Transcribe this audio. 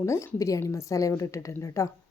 ബിരിയാണി മസാലയും കൂടി ഇട്ടിട്ടുണ്ട് കേട്ടോ.